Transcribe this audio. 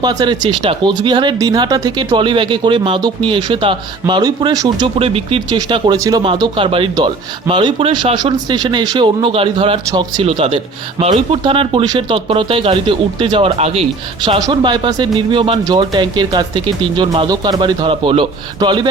পাচারের চেষ্টা। কোচবিহারের দিনহাটা থেকে ট্রলি ব্যাগে করে মাদক নিয়ে এসে তা বারুইপুরের সূর্যপুরে বিক্রির চেষ্টা করেছিল মাদক কারবারির দল। বারুইপুরের শাসন স্টেশনে এসে অন্য গাড়ি ধরার ছক ছিল তাদের। বারুইপুর থানার পুলিশের তৎপরতায় গাড়িতে উঠতে যাওয়ার আগেই শাসন বাইপাসের নির্মীয়মান জল ট্যাঙ্কের কাছ থেকে তিনজন মাদক কারবারি ধরা পড়ল। ট্রলি।